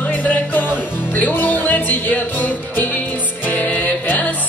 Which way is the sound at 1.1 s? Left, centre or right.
Left.